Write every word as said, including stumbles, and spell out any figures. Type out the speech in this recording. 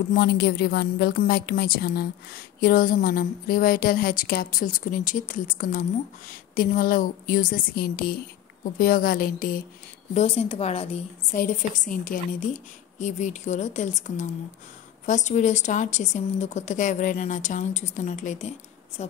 Good morning everyone, welcome back to my channel. ఈరోజు మనం Revital H capsules గురించి తెలుసుకుందాము. దీనివల్ల యూజెస్ ఏంటి, ఉపయోగాలు ఏంటి, డోస్ ఎంత వాడాలి, సైడ్ ఎఫెక్ట్స్ ఏంటి అనేది ఈ వీడియోలో తెలుసుకుందాము. First video start చేసే ముందు కొత్తగా ఎవరైనా నా ఛానల్ చూస్తున్నట్లయితే.